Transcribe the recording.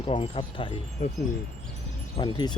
กองทัพไทยก็คือ วันที่